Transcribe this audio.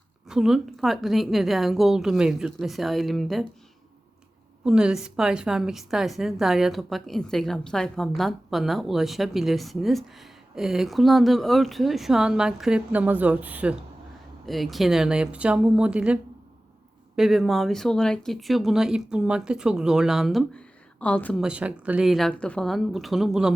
Pulun farklı renkleri, yani gold'u mevcut mesela elimde. Bunları sipariş vermek isterseniz Derya Topak Instagram sayfamdan bana ulaşabilirsiniz. Kullandığım örtü şu an ben krep namaz örtüsü kenarına yapacağım bu modeli. Bebe mavisi olarak geçiyor. Buna ip bulmakta çok zorlandım. Altın başakta, leylakta falan bu tonu bulamadım.